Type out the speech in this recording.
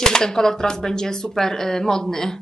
Że ten kolor teraz będzie super modny.